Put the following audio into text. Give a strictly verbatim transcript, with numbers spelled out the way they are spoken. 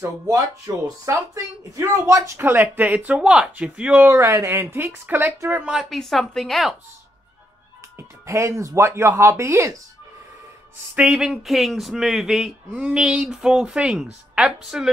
A watch or something. If you're a watch collector, it's a watch. If you're an antiques collector, it might be something else. It depends what your hobby is. Stephen King's movie, Needful Things. Absolutely.